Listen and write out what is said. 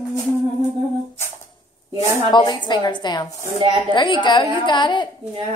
You know how Hold these fingers down. There you go. You got it. You know.